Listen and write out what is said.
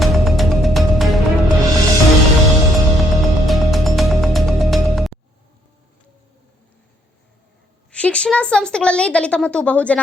ಶಿಕ್ಷಣ ಸಂಸ್ಥೆಗಳಲ್ಲಿ ದಲಿತ ಮತ್ತು ಬಹುಜನ.